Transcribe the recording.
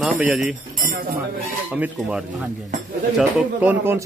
नाम भैया जी? अमित कुमार जी। हाँ जी। अच्छा, तो कौन कौन सी?